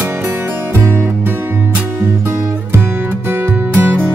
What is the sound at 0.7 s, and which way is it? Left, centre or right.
Music, right.